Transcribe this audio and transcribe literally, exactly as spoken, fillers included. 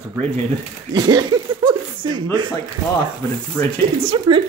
It's rigid. Yeah, let's see. It looks like cloth, but it's rigid. It's rigid.